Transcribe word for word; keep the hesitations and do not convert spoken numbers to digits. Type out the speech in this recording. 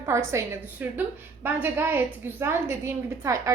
Parça yine düşürdüm. Bence gayet güzel. Dediğim gibi taytlar.